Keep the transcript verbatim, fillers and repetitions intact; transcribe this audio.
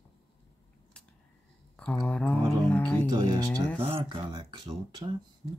Korona Koronki to jeszcze jest. Tak, ale klucze?